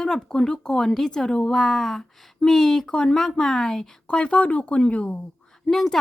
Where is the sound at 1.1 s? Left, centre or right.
Left.